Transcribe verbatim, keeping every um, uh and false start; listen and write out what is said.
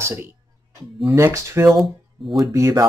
Next fill would be about